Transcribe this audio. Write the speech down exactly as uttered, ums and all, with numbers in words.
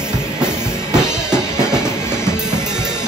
(no speech)